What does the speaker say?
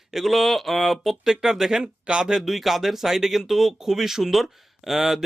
এগুলো প্রত্যেকটার দেখেন কাঁধে, দুই কাঁধের সাইডে কিন্তু খুবই সুন্দর।